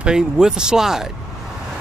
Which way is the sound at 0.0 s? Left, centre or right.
Centre.